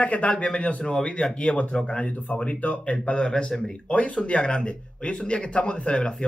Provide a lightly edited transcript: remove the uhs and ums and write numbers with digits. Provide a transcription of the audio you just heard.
¿Qué tal? Bienvenidos a un nuevo vídeo aquí en vuestro canal YouTube favorito, El Palo de Rensenbrink. Hoy es un día grande, hoy es un día que estamos de celebración.